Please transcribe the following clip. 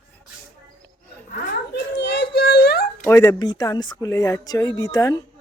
ওই দেখ বিতান স্কুলে যাচ্ছে, ওই বিতান।